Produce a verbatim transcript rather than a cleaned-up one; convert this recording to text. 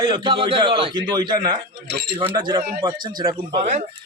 কিন্তু ওইটা কিন্তু ওইটা না, লক্ষ্মীর ভান্ডার যেরকম পাচ্ছেন সেরকম পাবেন।